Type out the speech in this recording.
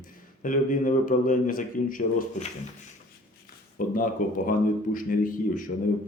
Та людина виправлення закінчує розпачем. Однаково погане відпущення гріхів, що не